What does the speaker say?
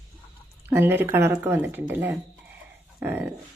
നല്ലൊരു കളറൊക്കെ വന്നിട്ടുണ്ട് അല്ലേ?